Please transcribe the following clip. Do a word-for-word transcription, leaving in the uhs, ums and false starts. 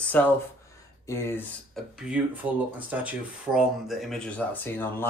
Itself is a beautiful looking statue from the images that I've seen online.